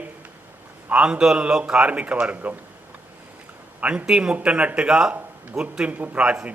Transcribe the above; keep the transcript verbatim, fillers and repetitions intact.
ఆందోళనలో కార్మిక వర్గం అంటి ముట్టనట్టుగా గుర్తింపు ప్రాతినిధ్యం.